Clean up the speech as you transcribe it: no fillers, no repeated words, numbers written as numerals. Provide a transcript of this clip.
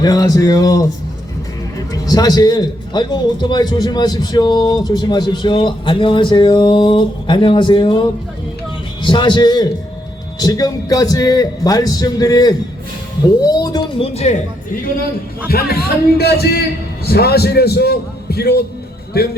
안녕하세요. 사실 아이고 오토바이 조심하십시오. 조심하십시오. 안녕하세요. 안녕하세요. 사실 지금까지 말씀드린 모든 문제, 이거는 단 한 가지 사실에서 비롯됩니다.